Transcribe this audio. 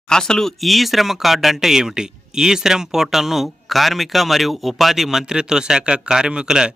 అసలు ఈ శ్రమ కార్డు అంటే ఏమిటి? ఈ శ్రమ్ పోర్టల్ను కార్మిక మరియు ఉపాధి మంత్రిత్వ శాఖ కార్మికుల